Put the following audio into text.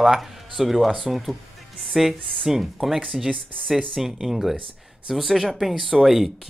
Falar sobre o assunto se sim. Como é que se diz se sim em inglês? Se você já pensou aí que